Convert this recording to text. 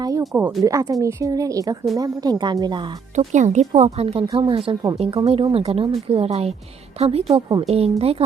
ยูโกะหรืออาจจะมีชื่อเรียกอีกก็คือแม่มดแห่งกาลเวลา ทุกอย่างที่พัวพันกันเข้ามาจนผมเองก็ไม่รู้เหมือนกันว่ามันคืออะไรทำให้ตัวผมเองได้กลับ